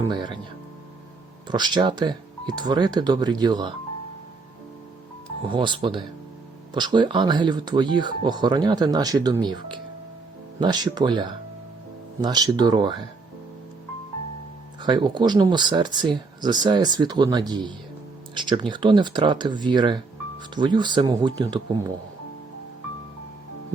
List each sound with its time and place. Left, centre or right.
0.1 s speech: centre
1.5 s speech: centre
5.5 s speech: centre
14.8 s speech: centre